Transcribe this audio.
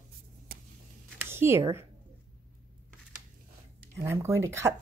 Here, and I'm going to cut